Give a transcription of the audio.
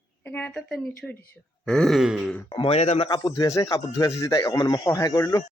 সেইকাৰণে তাতে নি থৈ দিছোঁ। মইনা তাৰমানে কাপোৰ ধুই আছে, কাপোৰ ধুই আছে, তাইক অকণমান মই সহায় কৰিলোঁ।